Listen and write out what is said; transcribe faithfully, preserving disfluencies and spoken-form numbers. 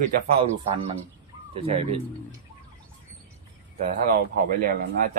คือจะเฝ้าดูฟันมันเฉยๆพี่ แต่ถ้าเราเผาไปแรงแล้วน่าจะ